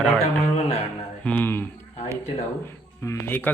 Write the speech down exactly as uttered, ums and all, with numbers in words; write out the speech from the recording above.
मोठा बरोबर नाही आणणार आहे. हम्म. हा इथे लावू. हम्म, एकच.